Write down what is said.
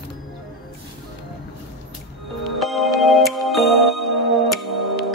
(no speech)